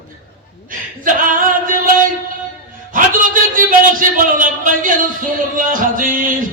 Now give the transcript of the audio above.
যা জিবরাইল, হযরত জিবরাইল এসে বলল, লাব্বাইক ইয়া রাসূলুল্লাহ, হাজির।